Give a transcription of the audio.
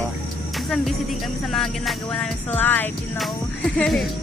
Minsan busy din kami sa mga ginagawa namin sa life.